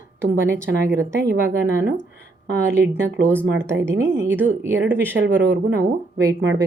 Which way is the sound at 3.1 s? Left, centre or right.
Right.